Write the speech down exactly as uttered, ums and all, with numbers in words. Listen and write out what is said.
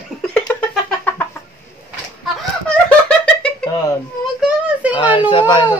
Saan? Huwag ka kasi ano. Ah, isa pa, isa.